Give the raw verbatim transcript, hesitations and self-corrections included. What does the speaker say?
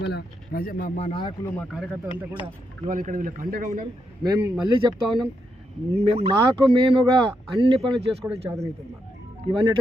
ఇవాళ ప్రజ మా మా నాయకులు, మా కార్యకర్తలు అంతా కూడా ఇవాళ ఇక్కడ వీళ్ళకి అండగా ఉన్నారు. మేము మళ్ళీ చెప్తా ఉన్నాం, మేము మాకు మేముగా అన్ని పనులు చేసుకోవడం చేతనవుతుంది మాకు. ఇవన్నీ.